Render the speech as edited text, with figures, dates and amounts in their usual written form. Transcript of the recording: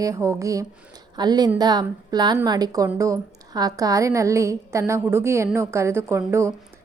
ಹೋಗಿ ಅಲ್ಲಿಂದ ಪ್ಲಾನ್ ಮಾಡಿಕೊಂಡು ಆ ಕಾರಿನಲ್ಲಿ ತನ್ನ ಹುಡುಗಿಯನ್ನು ಕರೆದುಕೊಂಡು.